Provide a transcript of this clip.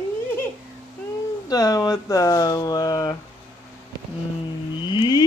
Tawa-tawa.